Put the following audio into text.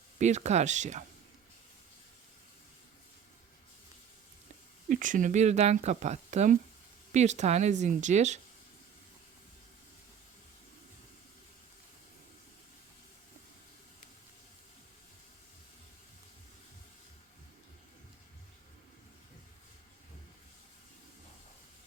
Bir karşıya. Üçünü birden kapattım. Bir tane zincir.